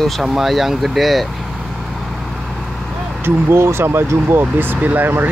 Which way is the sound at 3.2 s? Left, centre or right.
Right.